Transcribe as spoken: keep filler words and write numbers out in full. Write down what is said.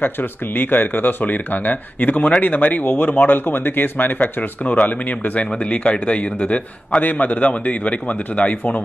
மேனுஃபேக்சரர்ஸ்க்கு league ஆயிருக்கிறதா சொல்லியிருக்காங்க. இதுக்கு முன்னாடி இந்த மாதிரி ஒவ்வொரு மாடலுக்கும் வந்து கேஸ் மேனுஃபேக்சரர்ஸ்க்குன்னு ஒரு அலுமினியம் டிசைன் வந்து லீக் ஆயிட்டு தான் இருந்தது. அதே மாதிரி தான் வந்து இது வரைக்கும் வந்துட்டு இருந்த ஐஃபோனும்.